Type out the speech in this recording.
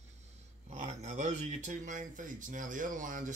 All right, now those are your two main feeds. Now the other line just